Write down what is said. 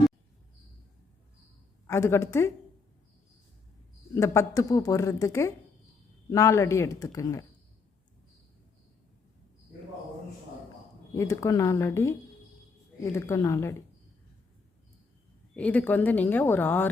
அதுக்கடுத்து இந்த 10 பூ போடுறதுக்கு 4 அடி எடுத்துக்கோங்க. இதுக்கும் 4 அடி, இதுக்கும் 4 அடி. இதுக்கு வந்து நீங்கள் ஒரு 6.